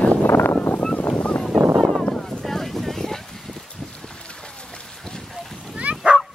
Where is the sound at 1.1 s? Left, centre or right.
Left.